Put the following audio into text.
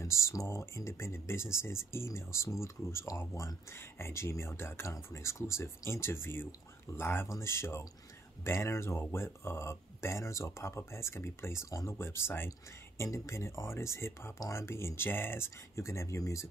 Small independent businesses, email smoothgroovesr1@gmail.com for an exclusive interview live on the show. Banners or pop-up ads can be placed on the website. Independent artists, hip-hop, R&B, and jazz. You can have your music